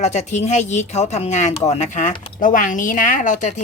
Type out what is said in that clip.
เราจะทิ้งให้ยีสต์เขาทำงานก่อนนะคะ ระหว่างนี้นะ เราจะเท